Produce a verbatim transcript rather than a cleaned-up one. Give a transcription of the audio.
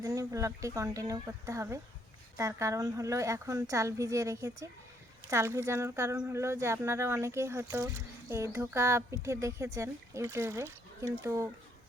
দিনই ব্লগটি কন্টিনিউ করতে হবে। তার কারণ হলো এখন চাল ভিজিয়ে রেখেছি। চাল ভেজানোর কারণ হলো যে আপনারা অনেকেই হয়তো এই ধোকা পিঠে দেখেছেন ইউটিউবে, কিন্তু।